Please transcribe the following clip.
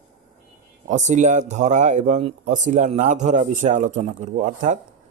অসিলা ধরা এবং অসিলা না ধরা বিষয়ে আলোচনা করব। অর্থাৎ